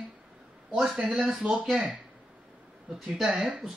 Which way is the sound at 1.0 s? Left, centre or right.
Centre.